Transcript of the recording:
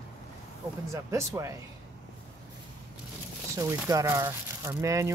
Opens up this way. So we've got our manual.